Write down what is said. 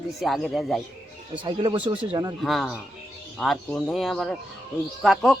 বেশি আগে যাই। ওই সাইকেলে বসে বসে যান আর কি? হ্যাঁ, আর কোনে আবার ওই কাকক।